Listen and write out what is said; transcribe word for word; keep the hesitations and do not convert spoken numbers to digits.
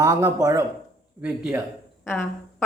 മാങ്ങ പഴം വെക്കുക. ആ.